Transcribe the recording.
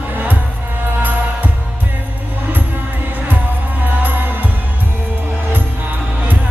เป็นขวัญใจชาวบ้านทั่ว